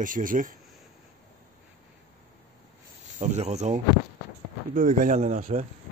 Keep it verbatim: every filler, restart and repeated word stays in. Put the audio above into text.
Świeżych. Dobrze chodzą. I były ganiane nasze.